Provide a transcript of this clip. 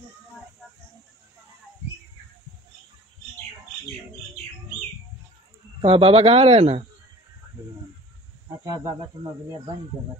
तो बाबा कहाँ रहे ना? अच्छा बाबा तो मोबाइल बंद कर।